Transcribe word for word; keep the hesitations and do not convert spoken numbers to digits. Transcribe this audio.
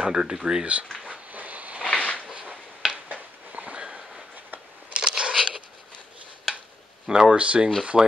hundred degrees. Now we're seeing the flame.